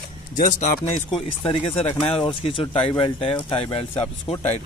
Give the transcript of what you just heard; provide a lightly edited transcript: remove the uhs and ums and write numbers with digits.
Just आपने इसको इस तरीके से रखना है और उसकी जो टाई बेल्ट है, टाई बेल्ट से आप इसको टाइट।